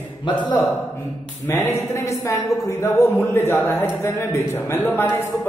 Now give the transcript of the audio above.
मतलब मैंने जितने में इस पेन को खरीदा वो मूल्य ज्यादा है जितने में बेचा। मतलब मैंने इसको